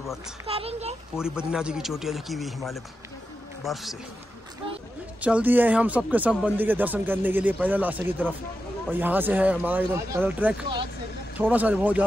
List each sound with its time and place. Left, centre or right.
0.5 s a child's voice: centre
1.1 s a man's voice: centre
5.2 s a man's voice: centre